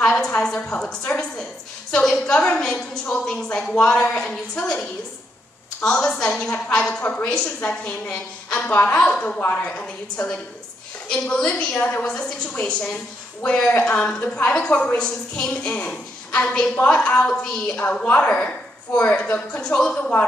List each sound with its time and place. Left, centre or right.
0.0 s a sound: centre
0.4 s a woman's voice: centre
9.4 s a woman's voice: left
18.0 s a woman's voice: left